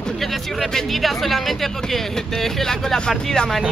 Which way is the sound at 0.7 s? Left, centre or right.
Centre.